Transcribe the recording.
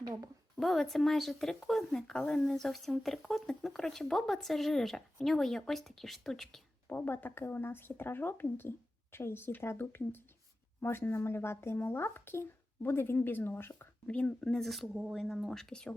Бобо. Боба — це майже трикутник, але не зовсім трикутник. Ну, коротше, Боба — це жижа. У нього є ось такі штучки. Боба такий у нас хитрожопенький, чи й хитродупенький. Можна намалювати йому лапки, буде він без ножок. Він не заслуговує на ножки сьогодні.